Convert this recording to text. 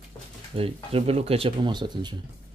Păi, trebuie loc aici pe masă atunci.